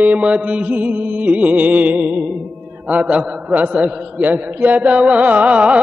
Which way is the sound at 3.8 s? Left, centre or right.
Right.